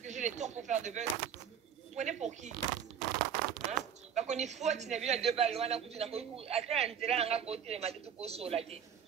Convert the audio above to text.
Que j'ai le temps pour faire de buzz? Prenez pour qui, hein? Bakoni fwati na bino ya deux balles wana kutu nakoki ata na nzela na nga kotelema te, tokosola te.